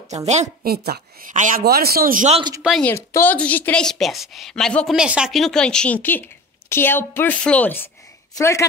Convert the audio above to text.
Estão vendo? Então. Aí agora são os jogos de banheiro, todos de 3 peças. Mas vou começar aqui no cantinho aqui, que é o por flores. Flor.